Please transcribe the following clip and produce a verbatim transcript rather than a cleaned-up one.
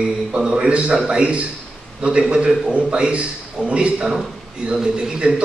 Cuando regreses al país no te encuentres con un país comunista, ¿no? Y donde te quiten todo.